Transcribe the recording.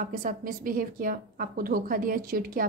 आपके साथ मिसबिहेव किया, आपको धोखा दिया, चीट किया।